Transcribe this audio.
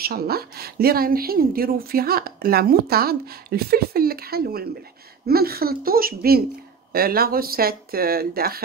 شاء الله اللي رايحين نديرو فيها la moutarde، الفلفل الكحل والملح. ما نخلطوش بين la recette الداخل.